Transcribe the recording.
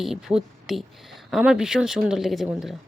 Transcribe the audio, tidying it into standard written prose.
ভর্তি। আমার ভীষণ সুন্দর লেগেছে বন্ধুরা।